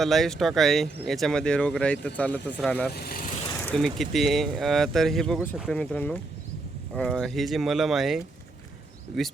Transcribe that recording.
Live stock आहे, याच्यामध्ये रोगराई तर चालतच राहणार. तुम्ही किती तर हे बघू शकता मित्रांनो, हे जे मलम आहे 20.